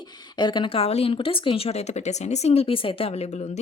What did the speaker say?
ఎవరికైనా కావాలి అనుకుంటే స్క్రీన్ షాట్ అయితే పెట్టేసేయండి. సింగిల్ పీస్ అయితే అవైలబుల్ ఉంది.